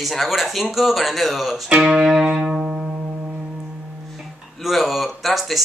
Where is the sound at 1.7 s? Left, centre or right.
Centre.